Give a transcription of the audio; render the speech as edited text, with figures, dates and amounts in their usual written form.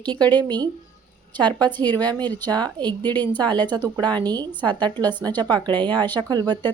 एकीकडे मी 4-5 हिरव्या मिरच्या, 1-1.5 इंच आल्याचा तुकडा आणि 7-8 लसणाच्या पाकळ्या ह्या अशा खलबत्त्यात.